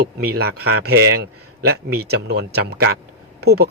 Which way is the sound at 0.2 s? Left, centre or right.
Right.